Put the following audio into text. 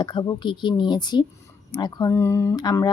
দেখাবো কী কী নিয়েছি। এখন আমরা।